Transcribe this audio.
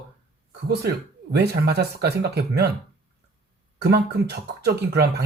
그것을 왜 잘 맞았을까 생각해 보면 그만큼 적극적인 그런